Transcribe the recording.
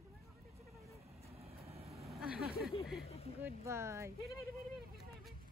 Good bye.